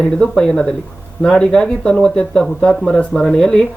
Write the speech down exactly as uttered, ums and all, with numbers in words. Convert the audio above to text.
ಹಿಡಿದು ಪಯಣದಲ್ಲಿ. ನಾಡಿಗಾಗಿ ತನುವ ತೆತ್ತ ಹುತಾತ್ಮರ ಸ್ಮರಣೆಯಲ್ಲಿ.